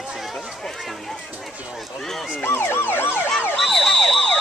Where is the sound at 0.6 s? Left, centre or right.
Centre.